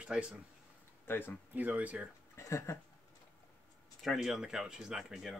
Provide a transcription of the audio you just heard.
Tyson. Tyson. He's always here. Trying to get on the couch. He's not going to get on.